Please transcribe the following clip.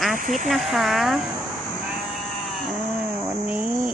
อาทิตย์นะคะ วันนี้